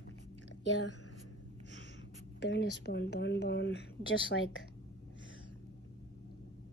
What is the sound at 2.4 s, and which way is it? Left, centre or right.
Speech, left.